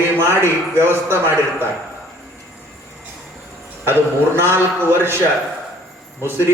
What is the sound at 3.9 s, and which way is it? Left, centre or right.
A man's voice, right.